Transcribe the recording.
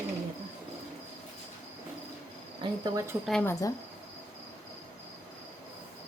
झाली आता. आणि तवा छोटा आहे माझा.